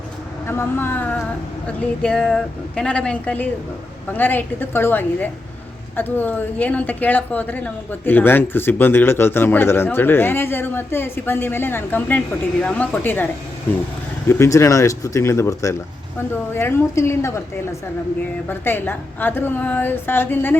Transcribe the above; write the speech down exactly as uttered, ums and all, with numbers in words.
ನಮ್ಮಮ್ಮ ಅಲ್ಲಿ ದೇ ಕೆನರಾ ಬ್ಯಾಂಕಲ್ಲಿ ಬಂಗಾರ ಇಟ್ಟಿದ್ದು ಕಳುವಾಗಿದೆ. ಅದು ಏನು ಅಂತ ಕೇಳಕ್ಕೆ ಹೋದರೆ ನಮಗೆ ಗೊತ್ತಿಲ್ಲ. ಈಗ ಬ್ಯಾಂಕ್ ಸಿಬ್ಬಂದಿಗಳೇ ಕಳ್ತನ ಮಾಡಿದ್ದಾರೆ ಅಂತೇಳಿ. ಮ್ಯಾನೇಜರು ಮತ್ತು ಸಿಬ್ಬಂದಿ ಮೇಲೆ ನಾನು ಕಂಪ್ಲೇಂಟ್ ಕೊಟ್ಟಿದ್ದೀವಿ, ಅಮ್ಮ ಕೊಟ್ಟಿದ್ದಾರೆ. ಹ್ಞೂ ಈಗ ಪಿಂಚಣಿ ಹಣ ಎಷ್ಟು ತಿಂಗಳಿಂದ ಬರ್ತಾ ಇಲ್ಲ? ಒಂದು ಎರಡು ಮೂರು ತಿಂಗಳಿಂದ ಬರ್ತಾ ಇಲ್ಲ ಸರ್, ನಮಗೆ ಬರ್ತಾ ಇಲ್ಲ. ಆದರೂ ಸಾಲದಿಂದನೇ.